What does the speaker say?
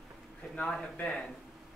Could not have been.